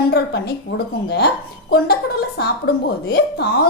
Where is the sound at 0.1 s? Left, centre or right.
Left.